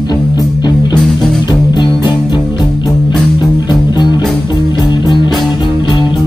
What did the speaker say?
(no speech)